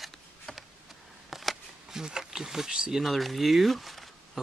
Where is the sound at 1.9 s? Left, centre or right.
Centre.